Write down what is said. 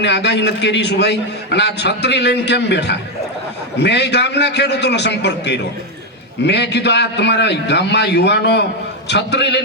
આગાહી નથી કરી શું ભાઈ, અને આ છત્રી લઈને કેમ બેઠા? મેં એ ગામના ખેડૂતોનો સંપર્ક કર્યો. મેં કીધું આ તમારા ગામમાં યુવાનો છત્રી લઈને